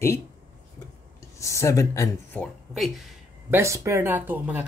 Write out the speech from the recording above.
8, 7 and 4. Okay. Best pair nato, mga